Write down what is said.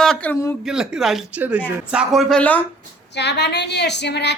একের মুখ গেলে রাইছে রয়েছে। চা কই পেলাম? চা বানিয়ে নিয়ে এসছি আমার।